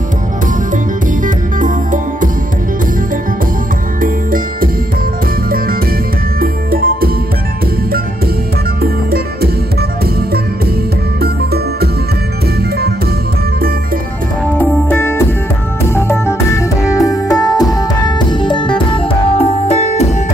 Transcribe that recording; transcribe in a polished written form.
(no speech)